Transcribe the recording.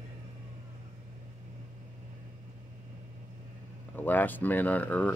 The Last Man on